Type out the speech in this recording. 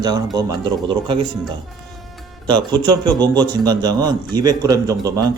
장을 한번 만들어 보도록 하겠습니다. 자, 부천표 몽고 진간장은 200g 정도만.